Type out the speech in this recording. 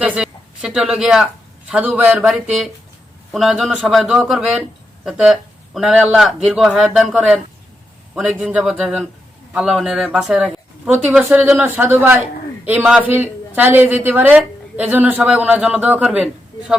সেটা হলো গিয়া সাধু ভাইয়ের বাড়িতে। ওনার জন্য সবাই দোয়া করবেন যাতে ওনারা আল্লাহ দীর্ঘ হায়াত দান করেন, অনেকদিন যাবত যাবেন আল্লাহ ওনারে বাসায় রাখে। প্রতি বছরের জন্য সাধু ভাই এই মাহফিল চালিয়ে যেতে পারে, এজন্য সবাই ওনার জন্য দোয়া করবেন।